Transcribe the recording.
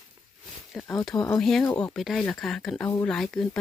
ก็เอาทอเอาแฮงเอาออกไปได้ล่ะค่ะ คันเอาหลายเกินไป